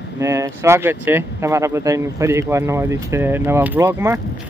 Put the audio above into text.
ને સ્વાગત છે તમારા બધાનું ફરી એકવાર નવા દિવસે નવા બ્લોગમાં.